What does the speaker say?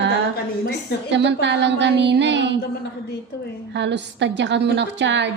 Kanina. Samantalang kanina eh. Naramdaman ako dito eh. Halos tadyakan mo na ako charge.